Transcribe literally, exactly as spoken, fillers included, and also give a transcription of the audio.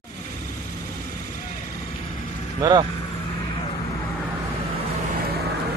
ଧର।